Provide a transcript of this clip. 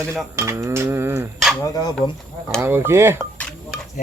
พี่น้อง แล้วครับผม โอเค